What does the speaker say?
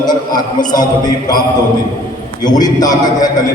आत्मसात होते, प्राप्त होते. एवढी ताकद ह्या कले.